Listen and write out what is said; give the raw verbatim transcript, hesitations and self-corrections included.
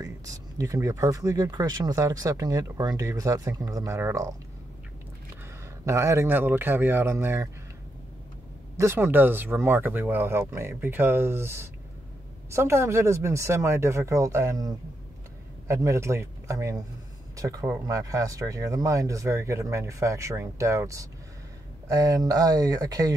Creeds. You can be a perfectly good Christian without accepting it, or indeed without thinking of the matter at all. Now, adding that little caveat on there, this one does remarkably well help me, because sometimes it has been semi-difficult, and admittedly, I mean, to quote my pastor here, the mind is very good at manufacturing doubts, and I occasionally